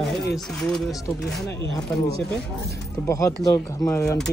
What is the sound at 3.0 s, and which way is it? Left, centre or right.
Speech, centre.